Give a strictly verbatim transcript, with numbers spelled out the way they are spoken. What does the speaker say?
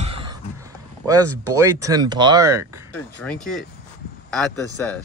West Boynton Park. Drink it at the sesh.